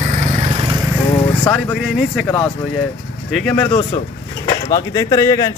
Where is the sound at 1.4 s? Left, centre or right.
Centre.